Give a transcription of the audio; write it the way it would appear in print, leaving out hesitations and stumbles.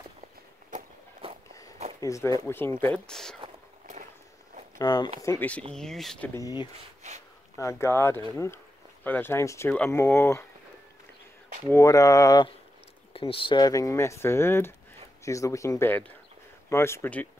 is their wicking beds. I think this used to be a garden, but they changed to a more water conserving method, which is the wicking bed. Most